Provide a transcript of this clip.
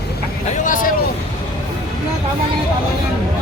Ayun nga, sir. Oh. Tama na yan, tama na yan.